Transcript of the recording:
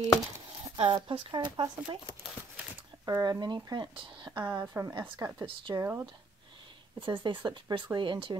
A postcard, possibly, or a mini print from F. Scott Fitzgerald. It says they slipped briskly into